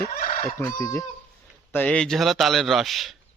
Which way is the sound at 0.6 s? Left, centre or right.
Left.